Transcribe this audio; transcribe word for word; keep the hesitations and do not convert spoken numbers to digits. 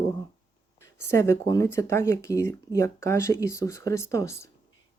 Все виконується так, як, і, як каже Ісус Христос.